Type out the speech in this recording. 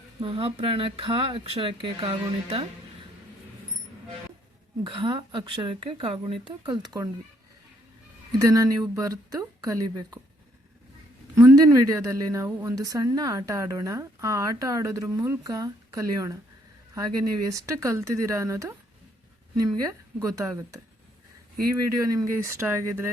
ಮಹಾಪ್ರಾಣ ಖ ಅಕ್ಷರಕ್ಕೆ ಕಾಗುಣಿತ, ಘ ಅಕ್ಷರಕ್ಕೆ ಕಾಗುಣಿತ ಕಲ್ತ್ಕೊಂಡ್ವಿ. ಇದನ್ನು ನೀವು ಬರೆದು ಕಲಿಬೇಕು. ಮುಂದಿನ ವಿಡಿಯೋದಲ್ಲಿ ನಾವು ಒಂದು ಸಣ್ಣ ಆಟ ಆಡೋಣ. ಆ ಆಟ ಆಡೋದ್ರ ಮೂಲಕ ಕಲಿಯೋಣ. ಹಾಗೆ ನೀವು ಎಷ್ಟು ಕಲ್ತಿದ್ದೀರಾ ಅನ್ನೋದು ನಿಮಗೆ ಗೊತ್ತಾಗುತ್ತೆ. ಈ ವಿಡಿಯೋ ನಿಮಗೆ ಇಷ್ಟ ಆಗಿದ್ರೆ.